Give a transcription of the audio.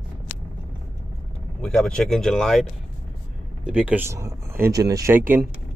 We have a check engine light. The vehicle's engine is shaking.